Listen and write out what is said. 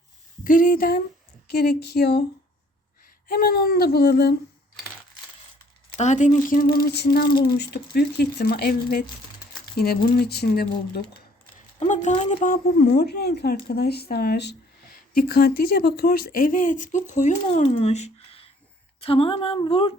Griden gerekiyor. Hemen onu da bulalım. Daha deminkini bunun içinden bulmuştuk. Büyük ihtimal evet. Yine bunun içinde bulduk. Ama galiba bu mor renk arkadaşlar. Dikkatlice bakıyoruz. Evet, bu koyu mormuş. Tamamen.